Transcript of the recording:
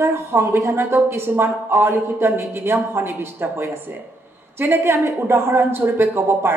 সংবিধানতো কিছুমান অলিখিত নীতি নিয়ম সন্নিৱিষ্ট হৈ আছে। যেনেকৈ আমি উদাহৰণস্বৰূপে ক'ব পাৰোঁ।